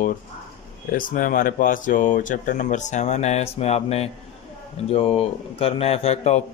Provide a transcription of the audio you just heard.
इसमें हमारे पास जो चैप्टर नंबर 7 है, इसमें आपने जो करना है इफेक्ट ऑफ।